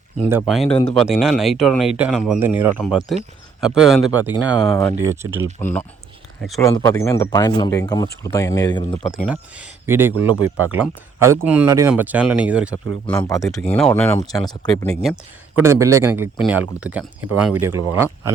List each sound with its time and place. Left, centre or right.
0.3 s speech: centre
5.2 s speech: right
5.5 s speech: centre
9.2 s speech: centre
13.1 s speech: centre
14.8 s speech: centre
15.6 s speech: centre